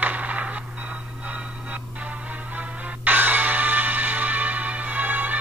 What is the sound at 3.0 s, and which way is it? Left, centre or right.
Music, right.